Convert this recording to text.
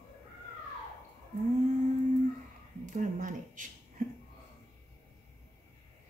I'm gonna manage.